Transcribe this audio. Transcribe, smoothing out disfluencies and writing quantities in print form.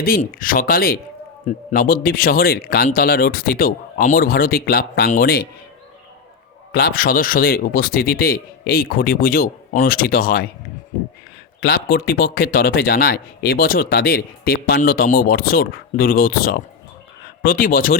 এদিন সকালে নবদ্বীপ শহরের কানতলা রোড স্থিত অমর ভারতী ক্লাব প্রাঙ্গণে ক্লাব সদস্যদের উপস্থিতিতে এই খুঁটি পুজো অনুষ্ঠিত হয়। ক্লাব কর্তৃপক্ষের তরফে জানায়, এবছর তাদের 53তম বৎসর দুর্গোৎসব। প্রতি বছর।